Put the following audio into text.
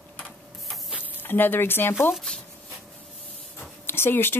Another example, say your student